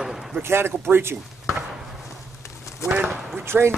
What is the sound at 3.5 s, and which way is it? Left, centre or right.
Speech, right.